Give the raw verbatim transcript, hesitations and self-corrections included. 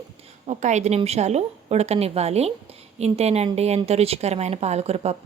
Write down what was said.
ఒక ఐదు నిమిషాలు ఉడకనివ్వాలి. ఇంతేనండి, ఎంతో రుచికరమైన పాలకూర పప్పు.